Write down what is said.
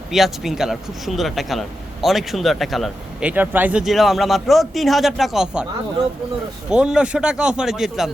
পেঁয়াজ pink colour, খুব সুন্দর একটা কালার, অনেক সুন্দর একটা কালার। এটার প্রাইসও দিলাম আমরা মাত্র 3000 টাকা অফার, 1500 টাকা অফারে দিলাম।